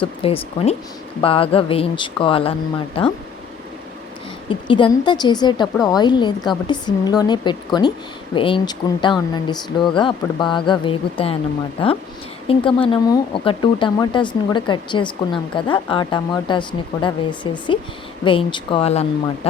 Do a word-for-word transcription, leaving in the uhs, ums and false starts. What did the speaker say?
వేసుకొని బాగా వేయించుకోవాలన్నమాట. ఇదంతా చేసేటప్పుడు ఆయిల్ లేదు కాబట్టి సిమ్లోనే పెట్టుకొని వేయించుకుంటా ఉండండి స్లోగా, అప్పుడు బాగా వేగుతాయి అన్నమాట. ఇంకా మనము ఒక టూ టమాటాస్ని కూడా కట్ చేసుకున్నాం కదా, ఆ టమాటాస్ని కూడా వేసేసి వేయించుకోవాలన్నమాట.